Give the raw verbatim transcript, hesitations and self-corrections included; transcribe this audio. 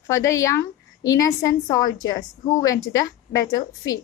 For the young innocent soldiers who went to the battlefield.